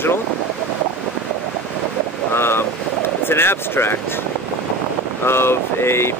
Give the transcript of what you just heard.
It's an abstract of a